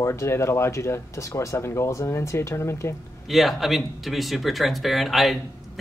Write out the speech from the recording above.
Today that allowed you to score 7 goals in an NCAA tournament game? Yeah, I mean, to be super transparent, I